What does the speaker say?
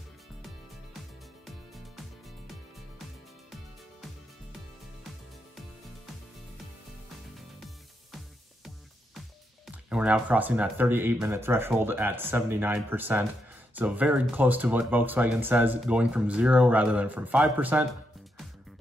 And we're now crossing that 38-minute threshold at 79%. So very close to what Volkswagen says, going from 0 rather than from 5%.